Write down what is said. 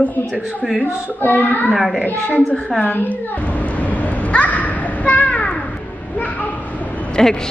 Heel goed excuus om naar de Action te gaan. Action.